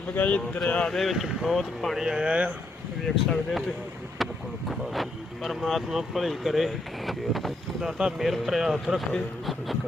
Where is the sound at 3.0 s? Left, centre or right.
Centre.